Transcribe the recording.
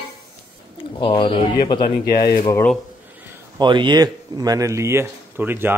और ये पता नहीं क्या है, ये पकड़ो। और ये मैंने ली है थोड़ी जान।